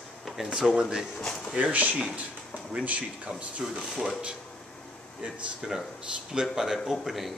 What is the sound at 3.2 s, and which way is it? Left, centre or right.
Speech, right.